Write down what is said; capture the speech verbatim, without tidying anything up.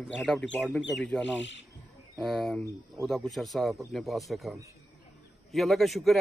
Head of department का भी जो है ना ओहदा कुछ अरसा अपने पास रखा। ये अल्लाह का शुक्र है।